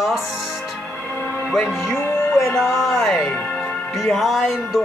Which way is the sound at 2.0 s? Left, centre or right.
Left.